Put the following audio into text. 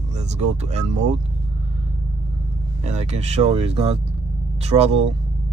Let's go to N mode, and I can show you it's gonna throttle.